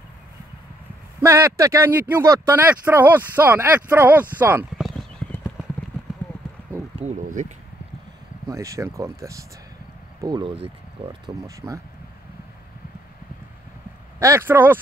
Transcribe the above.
Mehettek ennyit nyugodtan, extra hosszan, extra hosszan! Hú, pólózik. Na és jön contest. Pólózik Karton most már. Extra hosszan!